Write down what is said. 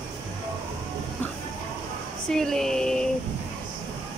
Sili.